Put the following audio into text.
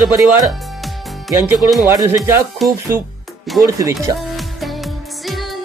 परिवार यांच्याकडून वाढदिवसाच्या खूप खूप गोड शुभेच्छा.